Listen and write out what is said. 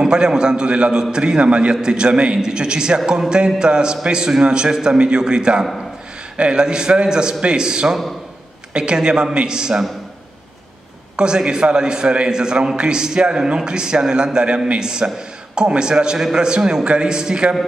Non parliamo tanto della dottrina, ma di atteggiamenti, cioè ci si accontenta spesso di una certa mediocrità. La differenza spesso è che andiamo a messa. Cos'è che fa la differenza tra un cristiano e un non cristiano? È l'andare a messa. Come se la celebrazione eucaristica